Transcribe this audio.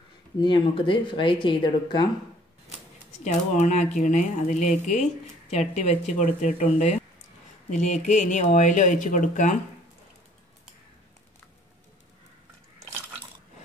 ഇനി നമുക്കിത് ഫ്രൈ ചെയ്തെടുക്കാം. സ്റ്റൗ ഓണാക്കിയാണ്. അതിലേക്ക് ചട്ടി വെച്ച് കൊടുത്തിട്ടുണ്ട്. ഇതിലേക്ക് ഇനി ഓയിൽ ഒഴിച്ച് കൊടുക്കാം.